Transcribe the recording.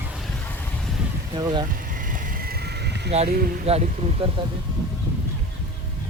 हे बघा, गाडीतून उतरतात ते.